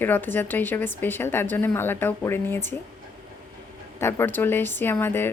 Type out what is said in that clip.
রথযাত্রা হিসেবে স্পেশাল, তার জন্য মালাটাও পরে নিয়েছি। তারপর চলে এসেছি আমাদের।